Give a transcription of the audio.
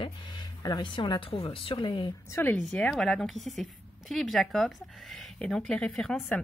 Alors ici, on la trouve sur les lisières. Voilà, donc ici, c'est Philippe Jacobs. Et donc, les références.